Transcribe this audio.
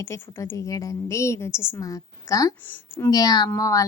అయితే ఫోటో దిగాడండి. ఇది వచ్చేసి మా అక్క. ఇంకా అమ్మ వాళ్ళు.